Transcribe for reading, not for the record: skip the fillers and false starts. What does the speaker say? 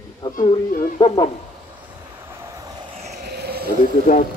Hattori en Bam Bam. En inderdaad.